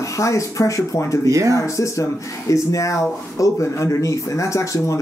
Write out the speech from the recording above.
Highest pressure point of the entire system is now open underneath, and that's actually one of